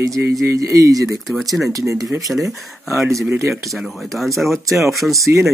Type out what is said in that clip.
এই যে দেখতে পাচ্ছি, 1995 সালে ডিসেবিলিটি অ্যাক্ট চালু হয়। তো আনসার হচ্ছে অপশন সি।